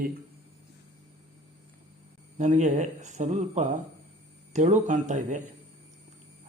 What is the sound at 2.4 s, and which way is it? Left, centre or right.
Speech, right.